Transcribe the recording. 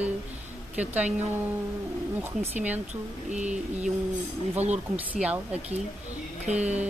Que eu tenho um reconhecimento e um valor comercial aqui que